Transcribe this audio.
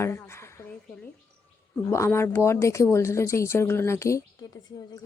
আমার বর দেখে বলছিল যে ইঁচড়গুলো নাকি কেটেছি।